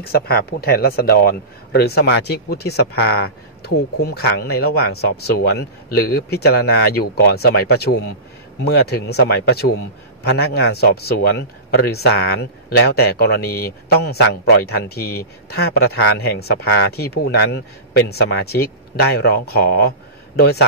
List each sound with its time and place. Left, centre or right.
0.0 s speech: left